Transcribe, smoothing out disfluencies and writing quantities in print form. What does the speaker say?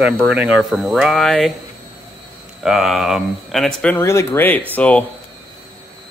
I'm burning are from Rye. And it's been really great. So